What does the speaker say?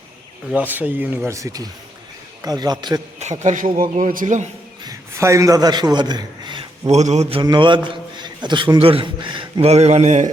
Rajshahi university. কাল রাত্রে থাকার সৌভাগ্য হয়েছিল ফাহিম দাদার সুবাদে। বহুত বহুত ধন্যবাদ, এত সুন্দরভাবে মানে।